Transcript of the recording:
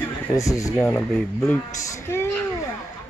This is gonna be bloops.